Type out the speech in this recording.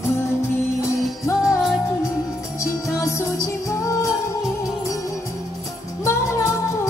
Menikmati cinta suci murni.